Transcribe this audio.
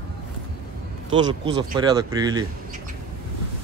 Тоже кузов в порядок привели.